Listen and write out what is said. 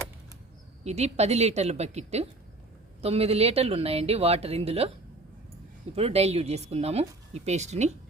ఇది 10 లీటర్ల బకెట్, 9 లీటర్లు ఉన్నాయండి వాటర్ ఇందులో. ఇప్పుడు డైల్యూట్ చేసుకుందాము ఈ పేస్ట్ని.